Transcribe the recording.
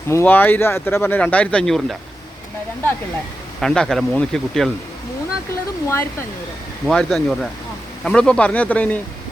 3000 എത്ര പറഞ്ഞ? 2500-ന്റെ. രണ്ടാക്കുള്ളേ? രണ്ടാക്കല്ല, മൂന്നിക്ക് കുട്ടികളുണ്ട്. മൂന്നാക്കുള്ളത് 3500. 3500-ന്. നമ്മളിപ്പോൾ പറഞ്ഞ എത്ര ഇനി?